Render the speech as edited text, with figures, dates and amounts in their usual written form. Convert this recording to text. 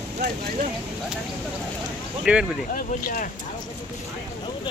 બધી.